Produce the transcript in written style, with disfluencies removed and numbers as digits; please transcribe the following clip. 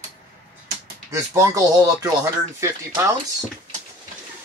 This bunk will hold up to 150 pounds.